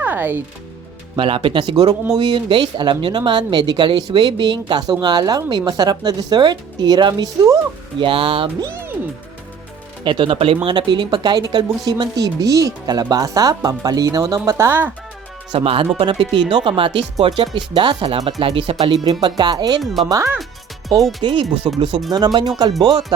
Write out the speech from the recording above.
Malapit na sigurong umuwi yun, guys. Alam nyo naman, medical is waving. Kaso nga lang, may masarap na dessert. Tiramisu! Yummy! Eto na pala yung mga napiling pagkain ni Kalbong Seaman TV. Kalabasa, pampalinaw ng mata. Samahan mo pa ng pipino, kamatis, pork chop, isda. Salamat lagi sa palibreng pagkain, mama! Okay, busog-lusog na naman yung kalbo.